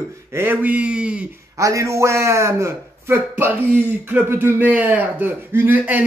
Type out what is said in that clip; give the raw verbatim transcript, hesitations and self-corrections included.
Eh oui, allez l'O M, fuck Paris, club de merde, une haine.